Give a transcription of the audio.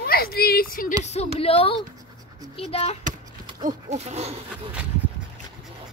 Why is Lily's finger so blue? كده.